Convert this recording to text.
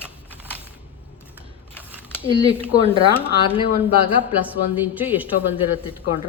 ಇಲ್ಲಿ ಇಟ್ಕೊಂಡ್ರ ಆರನೇ ಒಂದು ಭಾಗ ಪ್ಲಸ್ 1 ಇಂಚು ಎಷ್ಟೋ ಬಂದಿರುತ್ತೆ ಇಟ್ಕೊಂಡ್ರೆ.